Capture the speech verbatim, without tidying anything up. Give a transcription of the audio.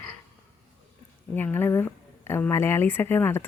ഞങ്ങളിത് മലയാളീസൊക്കെ നടത്തുന്ന.